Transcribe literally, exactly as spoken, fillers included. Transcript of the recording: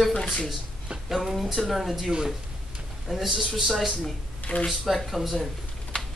Differences that we need to learn to deal with. And this is precisely where respect comes in.